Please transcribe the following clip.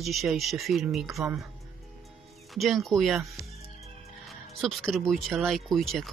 Dzisiejszy filmik Wam dziękuję. Subskrybujcie, lajkujcie,